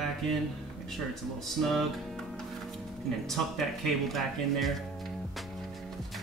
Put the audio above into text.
Back in, make sure it's a little snug, and then tuck that cable back in there.